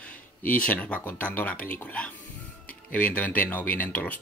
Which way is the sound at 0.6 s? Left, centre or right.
Centre.